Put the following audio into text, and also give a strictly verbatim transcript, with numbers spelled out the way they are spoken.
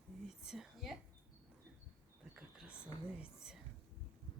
Дивіться. Ні? Така краса, дивіться.